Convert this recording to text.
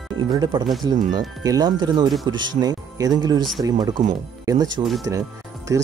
ഇവരുടെ പഠനത്തിൽ നിന്ന് എല്ലാം തരുന്ന ഒരു പുരുഷനെ ഏതെങ്കിലും ഒരു സ്ത്രീ മടുക്കുമോ എന്ന ചോദ്യത്തിന്.